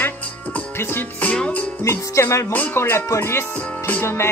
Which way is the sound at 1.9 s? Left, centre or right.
Left.